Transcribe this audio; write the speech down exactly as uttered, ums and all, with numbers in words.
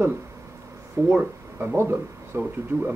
For a model, so to do a